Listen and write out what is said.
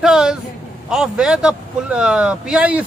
Of where the PI is.